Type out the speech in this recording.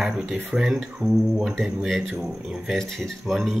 With a friend who wanted where to invest his money.